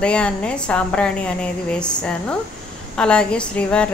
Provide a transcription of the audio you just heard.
ఉదయాన్నే సాంబ్రాణి అనేది వేసాను. అలాగే శ్రీవారి.